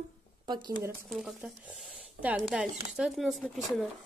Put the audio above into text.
По киндеровскому как-то. Так, дальше. Что это у нас написано?